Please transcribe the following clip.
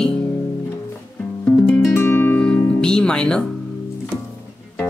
B minor.